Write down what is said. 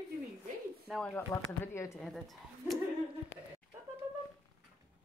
Doing great. Now I got lots of video to edit.